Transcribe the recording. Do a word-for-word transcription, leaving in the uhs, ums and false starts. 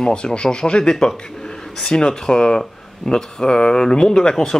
Si on changeait d'époque, si notre, notre, euh, le monde de la consommation